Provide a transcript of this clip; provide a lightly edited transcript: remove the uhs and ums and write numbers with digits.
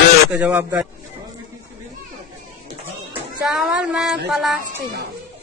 का जवाबदार। चावल में प्लास्टिक।